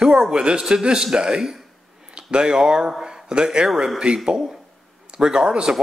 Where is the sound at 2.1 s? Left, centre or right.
Right.